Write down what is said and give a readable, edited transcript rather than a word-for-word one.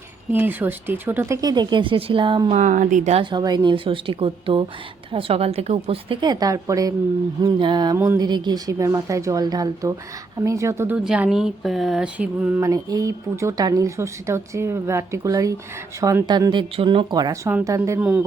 নীল ষষ্ঠী ছোটো থেকেই দেখে এসেছিলাম, মা দিদা সবাই নীল ষষ্ঠী করতো। তারা সকাল থেকে উপোস থেকে তারপরে মন্দিরে গিয়ে শিবের মাথায় জল ঢালতো। আমি যতদূর জানি শিব মানে এই পুজোটা নীল ষষ্ঠীটা হচ্ছে পার্টিকুলারলি সন্তানদের জন্য করা, সন্তানদের মঙ্গল।